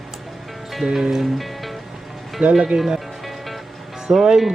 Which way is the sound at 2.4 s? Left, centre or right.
Right.